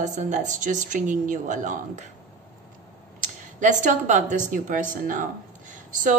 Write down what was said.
Person that's just stringing you along. Let's talk about this new person now. So